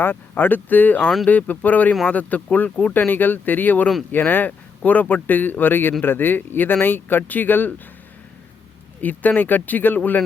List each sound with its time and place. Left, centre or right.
0.0 s speech: left
2.6 s speech: centre
2.9 s speech: left
9.0 s speech: left